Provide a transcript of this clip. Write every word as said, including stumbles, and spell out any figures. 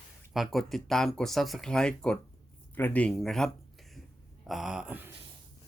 ฝากกดติดตามกด Subscribe กด กระดิ่งนะครับ อ่า